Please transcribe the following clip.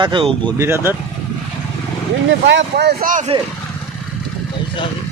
કે ઊભો બિરાદર. એમની પાસે પૈસા છે. પૈસા.